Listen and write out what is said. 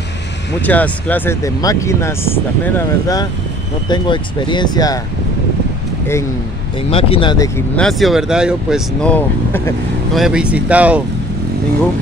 Muchas clases de máquinas, la mera verdad, no tengo experiencia en máquinas de gimnasio, ¿verdad? Yo pues no he visitado ningún.